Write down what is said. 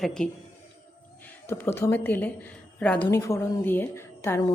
থাকি। তো প্রথমে তেলে রাঁধুনি ফোড়ন দিয়ে তার।